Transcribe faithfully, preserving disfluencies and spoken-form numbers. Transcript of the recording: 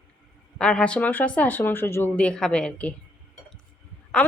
আর হাঁসের মাংস আছে, হাঁসের মাংস ঝোল দিয়ে খাবে আর কি।